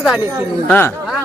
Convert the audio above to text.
हाँ।